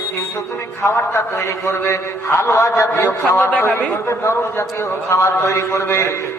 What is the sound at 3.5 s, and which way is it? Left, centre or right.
A man's voice, left.